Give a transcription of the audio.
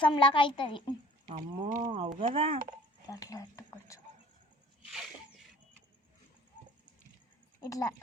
లాగా అవుతుంది. అమ్మో, అవు కదా. అట్లా కొంచెం ఇట్లా.